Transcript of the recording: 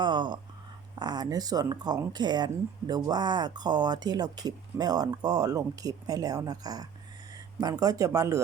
ในส่วนของแขนหรือว่าคอที่เราคลิปแม่อ่อนก็ลงคลิปให้แล้วนะคะ มันก็จะมาเหลือ